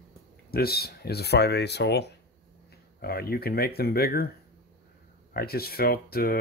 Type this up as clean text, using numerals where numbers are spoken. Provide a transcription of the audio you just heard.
This is a 5/8 hole. You can make them bigger. I just felt